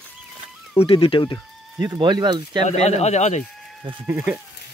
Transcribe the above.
उ त्यो दुइटा, उ त्यो। यो त भलिबल च्याम्पियन। अझै अझै।